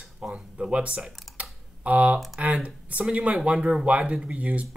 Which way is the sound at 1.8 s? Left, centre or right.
Right.